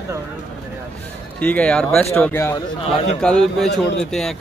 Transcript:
ठीक है यार, बेस्ट हो गया। बाकी कल पे छोड़ देते हैं।